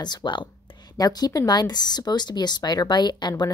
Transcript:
As well. Now keep in mind this is supposed to be a spider bite, and when